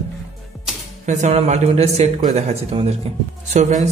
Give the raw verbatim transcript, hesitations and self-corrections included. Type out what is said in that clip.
Friends, আমরা multimeter set করে দেখাচ্ছি তোমাদেরকে। So friends.